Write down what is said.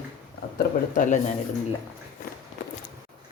അത്ര പിടുത്തമല്ല, ഞാനിടുന്നില്ല.